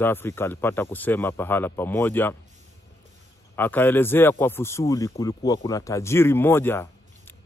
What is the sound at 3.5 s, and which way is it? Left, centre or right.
Speech, centre.